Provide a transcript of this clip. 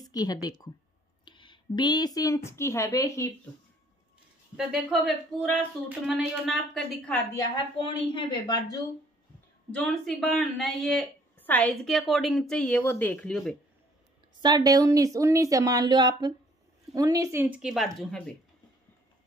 की है, देखो 20 इंच की है बे हिप। तो देखो बे पूरा सूट मैंने यो नाप के दिखा दिया है। पौनी है बे बाजू, जोन सी बाण ने ये साइज के अकॉर्डिंग चाहिए वो देख लियो बे। 19.5, 19 है मान लो आप, 19 इंच की बाजू है बे।